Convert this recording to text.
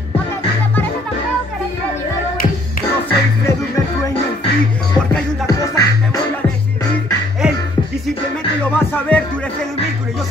Porque tú te pareces tan feo que eres Freddie Mercury. Yo no soy Freddie Mercury en el free, porque hay una cosa que te voy a decidir, ey, y simplemente lo vas a ver, tú eres Freddie Mercury, yo